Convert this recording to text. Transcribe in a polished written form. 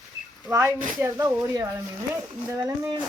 வாய் ஊசியாக இருந்தால் ஓரியா வெலை மீன். இந்த வெலை மீன்.